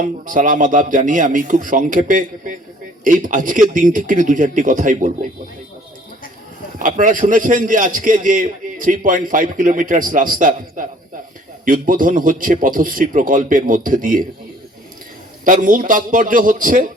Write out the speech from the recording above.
সালাম আদাব জানিয়ে আমি খুব সংক্ষেপে এই আজকের দিনটিকে নিয়ে দু চারটি কথাই বলবো। আপনারা শুনেছেন যে আজকে যে 3.5 কিলোমিটার রাস্তার উদ্বোধন হচ্ছে পথশ্রী প্রকল্পের মধ্যে দিয়ে, তার মূল তাৎপর্য হচ্ছে।